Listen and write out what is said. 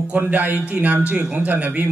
คนใดที่นำชื่อของท่านนบี